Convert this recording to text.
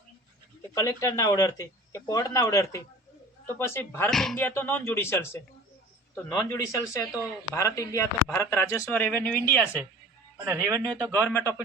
કે કલેક્ટરના ઓર્ડરથી કે કોર્ટના ઓર્ડરથી. તો પછી ભારત ઇન્ડિયા તો નોન જ્યુડિશિયલ છે. તો નોન જ્યુડિશિયલ છે તો ભારત ઇન્ડિયા તો ભારત રાજસ્વ રેવન્યુ ઇન્ડિયા છે અને રેવન્યુ તો ગવર્મેન્ટ ઓફ.